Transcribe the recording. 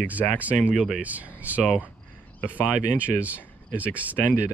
Exact same wheelbase. So the 5 inches is extended.